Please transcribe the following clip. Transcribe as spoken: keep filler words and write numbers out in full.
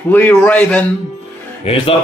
Lee Raven is the